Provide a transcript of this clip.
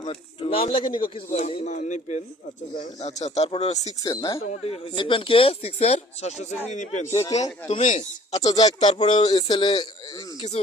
নাম লেখেনি গো, কিছু করেনি। না, নিপেন। আচ্ছা, যাই হোক। আচ্ছা, তারপরে সিক্সের না? মোটামুটি হয়েছে। নিপেন কে সিক্সের? ষষ্ঠ শ্রেণী নিপেন। কে কে তুমি? আচ্ছা যাক, তারপরে এই ছেলে কিছু।